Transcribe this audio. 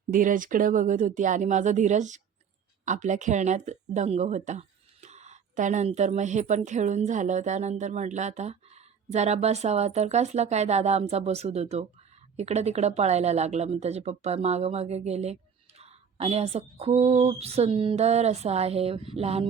धीरजकडे बघत होती आणि माझा धीरज आपल्या खेळण्यात दंग होता. त्यानंतर मग हे पण खेळून झालं. त्यानंतर म्हटलं आता जरा बसावा, तर कसला काय दादा आमचा बसू देतो, इकडं तिकडं पळायला लागला. मग त्याचे पप्पा मागं मागे गेले आणि असं खूप सुंदर असं आहे लहान.